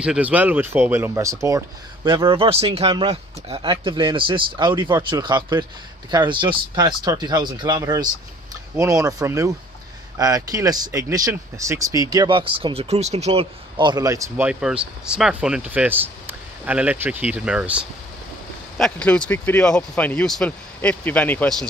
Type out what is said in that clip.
As well with four-wheel lumbar support. We have a reversing camera, active lane assist, Audi virtual cockpit. The car has just passed 30,000 kilometers, one owner from new. Keyless ignition, a 6-speed gearbox, comes with cruise control, auto lights and wipers, smartphone interface, and electric heated mirrors. That concludes quick video. I hope you find it useful. If you have any questions